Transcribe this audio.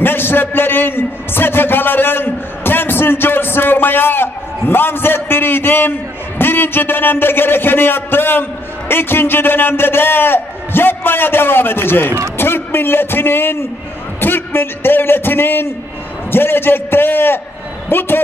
Meşreplerin, STK'ların temsilcisi olmaya namzet biriydim. Birinci dönemde gerekeni yaptım. İkinci dönemde de yapmaya devam edeceğim. Türk milletinin, Türk devletinin gelecekte bu